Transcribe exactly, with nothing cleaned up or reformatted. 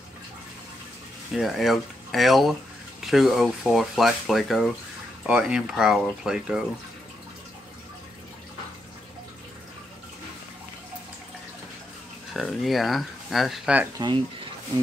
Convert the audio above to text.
Yeah, L, L two oh four Flash Pleco or Empower Pleco. So yeah, that's that tank.